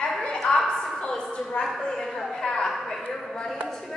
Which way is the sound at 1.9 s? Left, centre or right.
Centre.